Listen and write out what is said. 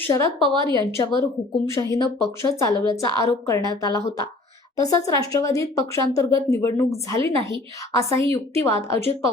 शरद पवार यांच्यावर हुकुमशाहीनं पक्ष चालवल्याचा आरोप करण्यात आला होता. तसंच राष्ट्रवादीत पक्षांतर्गत निवडणूक झाली नाही असाही युक्तिवाद अजित पवार.